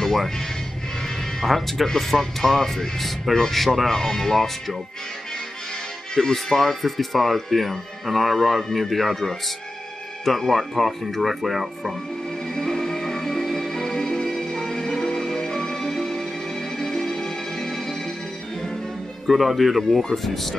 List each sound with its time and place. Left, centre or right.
1.4 s speech: centre
6.1 s speech: centre
12.5 s music: centre
19.2 s speech: centre
20.0 s speech: centre